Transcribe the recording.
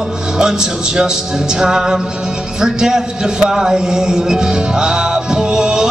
Until just in time for death defying, I pull.